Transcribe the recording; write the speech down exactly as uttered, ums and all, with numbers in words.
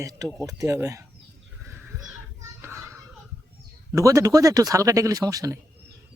একটু করতে হবে। ঢুকোতে ঢুকোতে একটু হালকা গেলে সমস্যা নেই।